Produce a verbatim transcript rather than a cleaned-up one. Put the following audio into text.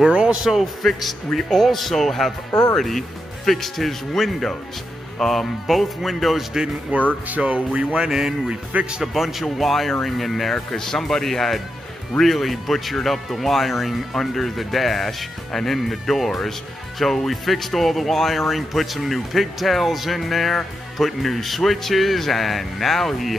We're also fixed, we also have already fixed his windows. Um, both windows didn't work, so we went in, we fixed a bunch of wiring in there 'cause somebody had really butchered up the wiring under the dash and in the doors. So we fixed all the wiring, put some new pigtails in there, put new switches, and now he